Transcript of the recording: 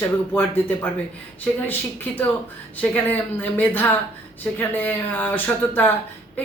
উপহার দিতে পারবে। সেখানে শিক্ষিত, সেখানে মেধা, সেখানে সততা, এই।